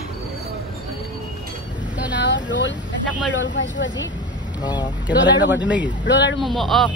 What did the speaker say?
তো নাও ৰোল, এইবিলাক মই ৰোল খুৱাইছোঁ আজি। কেমেৰা পাৰ্টি নেকি? ৰোল আৰু ম'ম'।